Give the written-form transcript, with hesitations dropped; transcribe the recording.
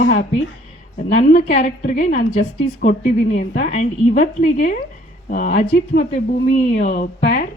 Happy, ನನ್ನ ಕ್ಯಾರೆಕ್ಟರ್ಗೆ ನಾನು justice ಕೊಟ್ಟಿದ್ದೀನಿ ಅಂತ. ಆ್ಯಂಡ್ ಇವತ್ತಿಗೆ ಅಜಿತ್ ಮತ್ತು ಭೂಮಿ ಪೇರ್.